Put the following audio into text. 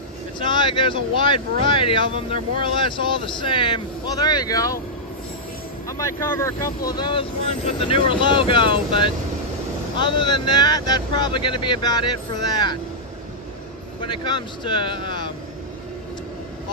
It's not like there's a wide variety of them. They're more or less all the same. Well, there you go. I might cover a couple of those ones with the newer logo, but other than that, that's probably going to be about it for that. When it comes to